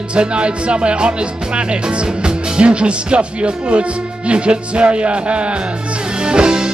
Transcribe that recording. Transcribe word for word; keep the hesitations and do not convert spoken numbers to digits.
Tonight, somewhere on this planet, you can scuff your boots, you can tear your hands.